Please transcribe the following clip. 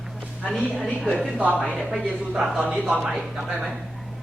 อันนี้เกิดขึ้นตอนไหนเนี่ยพระเยซูตรัสตอนนี้ตอนไหนจำได้ไหม?